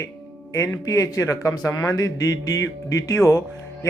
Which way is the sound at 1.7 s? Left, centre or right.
Left.